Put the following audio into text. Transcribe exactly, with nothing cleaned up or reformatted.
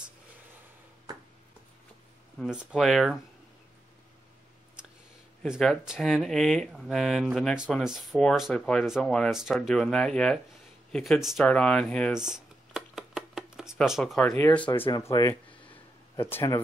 And this player, he's got ten, eight, and then the next one is four, so he probably doesn't want to start doing that yet. He could start on his special card here, so he's gonna play a ten of